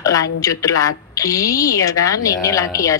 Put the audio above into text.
Lanjut lagi ya kan, ini lagi.